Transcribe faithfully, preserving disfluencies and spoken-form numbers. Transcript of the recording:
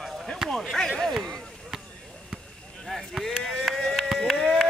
Hit one. Hey. Yeah.